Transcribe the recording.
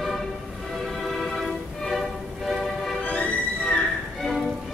(no speech)